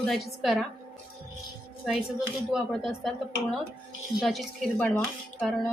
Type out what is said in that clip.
दुधाचीच करा. गाईचं जर दूध वापरत असाल तर पूर्ण दुधाचीच खीर बनवा, कारण.